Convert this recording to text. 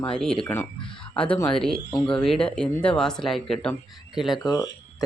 மாதிரி இருக்கணும். அது மாதிரி உங்கள் வீடு எந்த வாசலாகட்டும், கிழக்கோ.